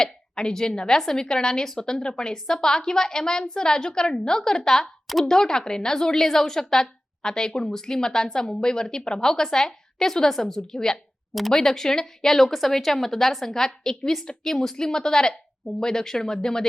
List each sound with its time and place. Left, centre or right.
0.0 s a woman's voice: centre
5.0 s speech: centre
5.3 s a woman's voice: centre